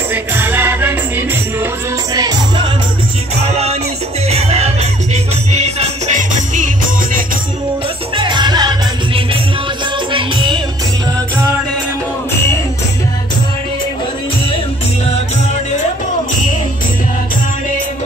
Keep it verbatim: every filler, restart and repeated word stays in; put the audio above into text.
కాలాదన్ని మిన్ను చూసే. కాలానొచ్చి కాలానిస్తే పట్టి కొట్టి చంపే. పట్టి ఓలే కసురుడొస్తే కాలాదన్ని మిన్ను చూసే. ఏం పిల్లగాడేమో, అరే ఏం పిల్లగాడేమో. పిల్లగాడేమో.